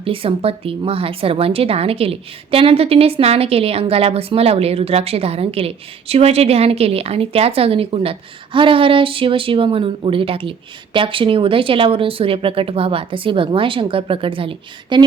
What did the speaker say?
आपली संपत्ती, महाल सर्वांचे दान केले. त्यानंतर तिने स्नान केले, अंगाला भस्म लावले, रुद्राक्षे धारण केले, शिवाचे ध्यान केले आणि त्याच अग्निकुंडात हर हर शिव शिव म्हणून उडी टाकली. त्या क्षणी उदयचलावरून सूर्य प्रकट व्हावा तसे भगवान शंकर प्रकट झाले. त्यांनी.